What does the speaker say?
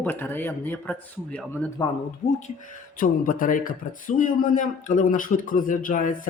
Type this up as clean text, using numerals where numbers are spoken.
Батарея не працює. А в мене два ноутбуки. В цьому батарейка працює у мене, але вона швидко розряджається.